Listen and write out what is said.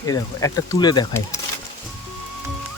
এই দেখো, একটা তুলে দেখাই।